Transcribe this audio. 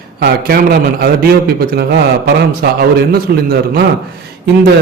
cameraman, அதாவது DOP பார்த்தீங்கன்னாக்கா பரமஹம்சா, அவர் என்ன சொல்லியிருந்தாருன்னா, இந்த